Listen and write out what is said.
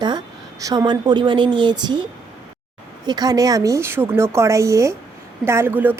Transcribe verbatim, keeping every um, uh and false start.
সমান পরিমাণে নিয়েছি। এখানে আমি শুকনো কড়াইয়ে ডালগুলো।